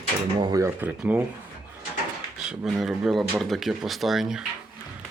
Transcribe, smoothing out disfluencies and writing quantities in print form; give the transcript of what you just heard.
Перемогу я припнув, щоб не робила бардаки по стайні.